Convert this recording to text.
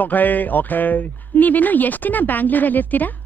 Okay. ನೀವಿನ್ನು ಎಷ್ಟ್ ದಿನ ಬ್ಯಾಂಗ್ಳೂರಲ್ಲಿ ಇರ್ತೀರಾ?